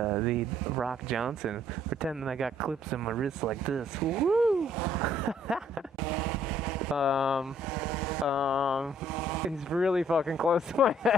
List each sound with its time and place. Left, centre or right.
0.0 s speech: centre